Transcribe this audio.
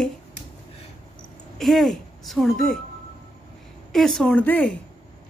ए सुन दे, ए सुन दे।